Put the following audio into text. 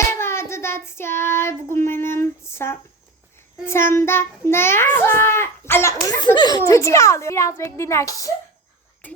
Merhaba arkadaşlar. Bugün benim sanda ne var? Çocuk ağlıyor. Biraz bekleyin arkadaşlar.